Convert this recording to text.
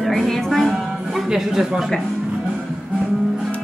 Are your hands clean? Yeah, she just washed them.